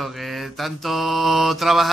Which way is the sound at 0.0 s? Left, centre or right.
Centre.